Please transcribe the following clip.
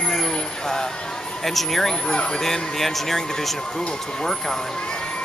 New engineering group within the engineering division of Google to work on.